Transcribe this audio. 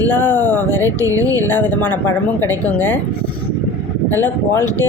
எல்லா வெரைட்டிலையும் எல்லா விதமான பழமும் கிடைக்குங்க. நல்லா குவாலிட்டியாக.